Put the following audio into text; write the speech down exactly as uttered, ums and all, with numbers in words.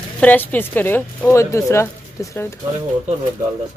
فریش پیس کریو۔ اوہ دوسرا دوسرا وی دکھاؤ۔ نالے ہور تہانوں اک گل دساں۔